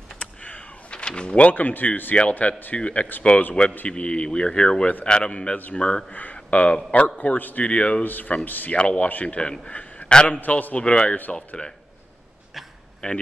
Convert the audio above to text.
Welcome to Seattle Tattoo Expo's Web TV. We are here with Adam Mesmer of Artcore Studios from Seattle, Washington. Adam, tell us a little bit about yourself today. And